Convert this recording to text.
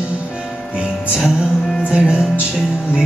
隐藏在人群里。